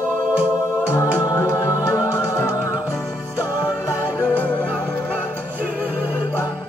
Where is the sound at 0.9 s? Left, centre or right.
Left.